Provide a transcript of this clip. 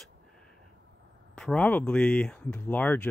Probably the largest.